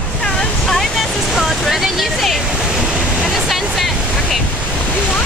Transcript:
Hi, Mrs. Cauldron. And then you say, and the sunset. Okay. You want?